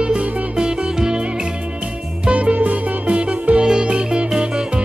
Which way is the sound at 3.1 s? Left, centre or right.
Right.